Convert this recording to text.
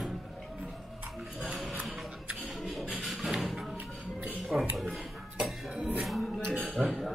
숟가락 가져.